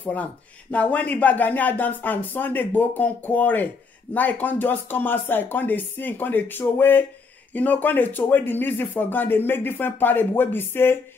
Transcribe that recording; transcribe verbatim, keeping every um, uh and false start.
For am. Now when Iba Gani Adams and Sunday Igboho come quarrel, now e can't just come outside, come dey sing, come dey throw away, you know, come dey throw away the music for ground, they make different parable wey be say.